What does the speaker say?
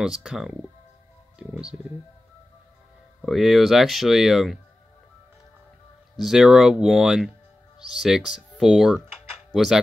Was kind of, was it? Oh yeah, it was actually 0164 was